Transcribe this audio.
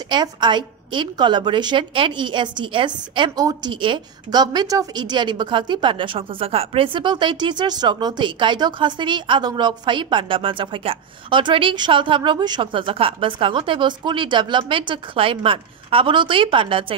FI in collaboration NESTS MOTA Government of India ni bwkhakti panda songchajakha. Principal tei teachers rokno tui kaidok hasteni adongrok phai panda manjakphaikha. O training saltham romui songchajakha. Bwskango teibo school ni development khlai man abono tui panda.